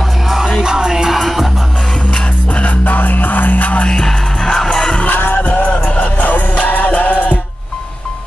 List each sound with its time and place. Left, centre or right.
0.6 s music: centre
1.1 s music: centre
2.5 s music: left
4.0 s music: centre
5.0 s music: left
5.4 s music: left